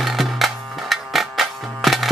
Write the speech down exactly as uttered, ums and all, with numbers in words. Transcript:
(no speech)